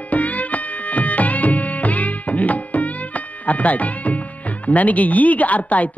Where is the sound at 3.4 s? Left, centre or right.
Left.